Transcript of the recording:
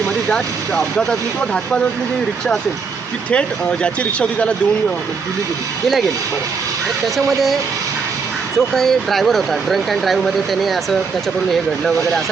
म्हणजे ज्या अपघातातली किंवा घातपातातली जी रिक्षा असेल ती थेट ज्याची रिक्षा होती त्याला देऊन दिली गेली. दिल्या गेली. आणि त्याच्यामध्ये जो काही ड्रायव्हर होता, ड्रंक अँड ड्राईव्हमध्ये त्याने असं त्याच्याकडून हे घडलं वगैरे असं.